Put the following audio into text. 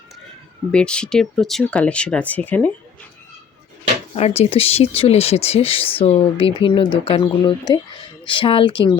বেডশিটের প্রচুর কালেকশন আছে এখানে। আর যেহেতু শীত চলে এসেছে, সো বিভিন্ন দোকানগুলোতে শাল কিংবা।